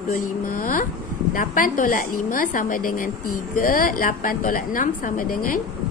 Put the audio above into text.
25. 8 tolak 5 sama dengan 3. 8 tolak 6 sama dengan